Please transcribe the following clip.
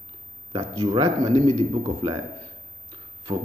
That you write my name in the book of life.